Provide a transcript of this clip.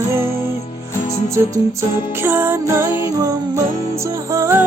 ฉันจะต้องเจ็บแค่ไหนว่ามันจะหาย